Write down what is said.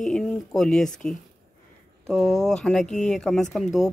इन coleus की। तो हालांकि ये कम से कम 2